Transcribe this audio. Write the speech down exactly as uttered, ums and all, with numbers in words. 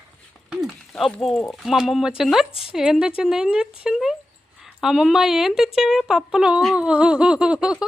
అబ్బో, మా అమ్మమ్మ వచ్చింది. వచ్చి ఏం తెచ్చింది, ఏం తెచ్చింది అమ్మమ్మ, ఏం తెచ్చేవి? పప్పులు.